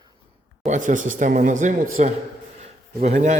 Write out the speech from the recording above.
Евакуація системи на зиму — це виганяє.